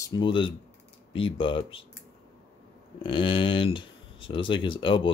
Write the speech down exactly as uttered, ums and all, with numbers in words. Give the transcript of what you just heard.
Smooth as Bebops. And so it looks like his elbow.